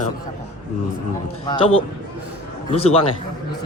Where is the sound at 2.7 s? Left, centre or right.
Centre.